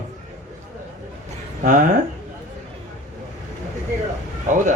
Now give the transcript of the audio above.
ಹಾ, ಹೌದಾ?